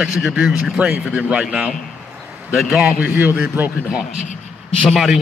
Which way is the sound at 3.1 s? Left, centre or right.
Right.